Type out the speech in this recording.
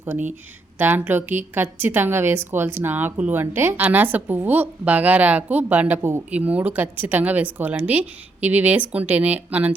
దాంట్లోకి ఖచ్చితంగా వేసుకోవాల్సిన ఆకులు అంటే అనాస పువ్వు, బగారా ఆకు, బండ పువ్వు, ఈ మూడు ఖచ్చితంగా వేసుకోవాలండి. ఇవి వేసుకుంటేనే మనం.